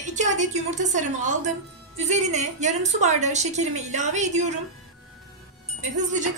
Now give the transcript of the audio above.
2 adet yumurta sarımı aldım. Üzerine yarım su bardağı şekerimi ilave ediyorum. Ve hızlıca